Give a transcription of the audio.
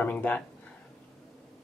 That.